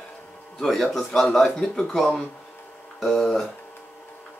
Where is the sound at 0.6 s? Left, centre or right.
Centre.